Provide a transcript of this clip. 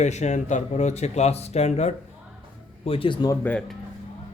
তারপরে হচ্ছে class standard, which is not bad.